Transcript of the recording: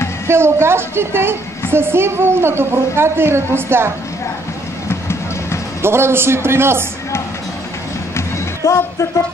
Белогащите са символ на добротата и радостта. Добре дошли при нас!